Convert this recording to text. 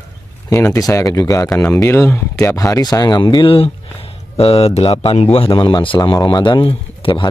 Ini nanti saya juga akan ambil, tiap hari saya ngambil 8 buah teman-teman selama Ramadan. Tiap hari.